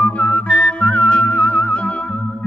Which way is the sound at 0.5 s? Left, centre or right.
Centre.